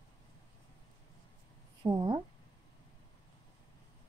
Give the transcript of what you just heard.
4.